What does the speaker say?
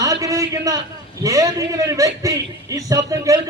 ആഗ്രഹിക്കുന്ന ഏതെങ്കിലും ഒരു വ്യക്തി ഈ ശബ്ദം കേൾക്കുന്ന.